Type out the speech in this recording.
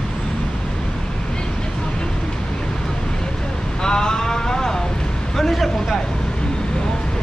อ่า Manager ของไทย.